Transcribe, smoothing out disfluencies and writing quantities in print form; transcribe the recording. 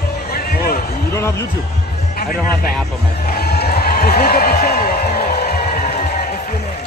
Oh, you don't have YouTube? I don't have the app on my phone. Just look up the channel. I'll come up. What's your name?